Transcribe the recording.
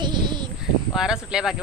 वारा सुटलाय बाकी.